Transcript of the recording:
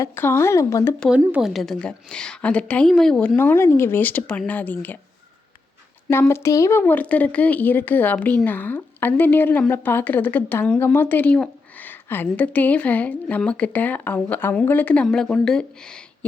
காலம் வந்து பொன் போன்றதுங்க. அந்த டைமை ஒரு நாளும் நீங்கள் வேஸ்ட்டு பண்ணாதீங்க. நம்ம தேவை ஒருத்தருக்கு இருக்குது அப்படின்னா அந்த நேரம் நம்மளை பார்க்குறதுக்கு தங்கமாக தெரியும். அந்த தேவை நம்மக்கிட்ட அவங்களுக்கு நம்மளை கொண்டு.